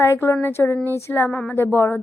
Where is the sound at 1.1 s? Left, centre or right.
Left.